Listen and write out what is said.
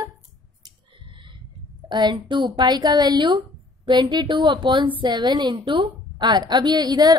and 2 pi का value 22/7 into r। अब ये इधर।